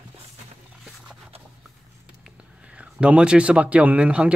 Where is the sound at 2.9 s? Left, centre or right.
Right.